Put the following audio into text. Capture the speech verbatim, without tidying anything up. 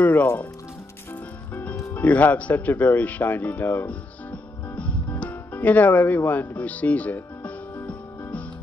Rudolph, you have such a very shiny nose. You know, everyone who sees it.